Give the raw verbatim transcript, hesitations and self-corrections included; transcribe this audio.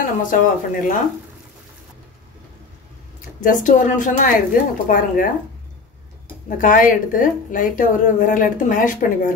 நம்ம stove off பண்ணிடலாம். Just ஒரு நிமிஷம் தான் ஆயிருக்கு. இப்போ பாருங்கள், இந்த காயை எடுத்து லைட்டாக ஒரு விரல் எடுத்து மேஷ் பண்ணி பாருங்கள்.